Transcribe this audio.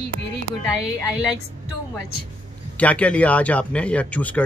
Very good. I like too much. क्या क्या लिया आज आपने या चूज कर?